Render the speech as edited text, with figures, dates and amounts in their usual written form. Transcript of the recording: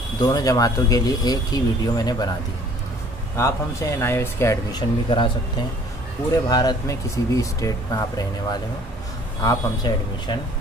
दोनों जमातों के लिए एक ही वीडियो मैंने बना दी। आप हमसे NIOS के एडमिशन भी करा सकते हैं। पूरे भारत में किसी भी स्टेट में आप रहने वाले हो, आप हमसे एडमिशन।